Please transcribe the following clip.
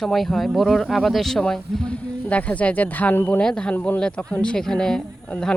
সময় হয় বোরোর আবাদের সময় দেখা যায় যে ধান বুনে, ধান বুনলে তখন সেখানে ধান।